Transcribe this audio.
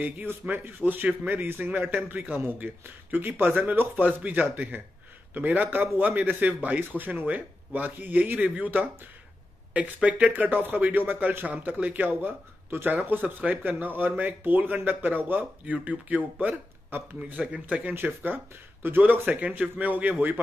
उसमें उस शिफ्ट में रीजनिंग में अटेम्प्ट भी कम हो गए, क्योंकि पजल में लोग फंस भी जाते हैं। तो मेरा कम हुआ, मेरे सिर्फ 22 क्वेश्चन हुए। बाकी यही रिव्यू था। Expected cut off का वीडियो मैं कल शाम तक लेके आऊंगा, तो चैनल को सब्सक्राइब करना। और मैं एक पोल कंडक्ट कराऊंगा यूट्यूब के ऊपर अपनी सेकंड शिफ्ट का, तो जो लोग सेकंड शिफ्ट में होंगे वही।